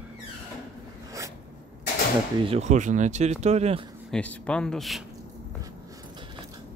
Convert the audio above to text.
Как видите, ухоженная территория, есть пандус.